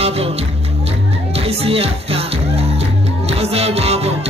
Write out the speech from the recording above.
बैसियाका।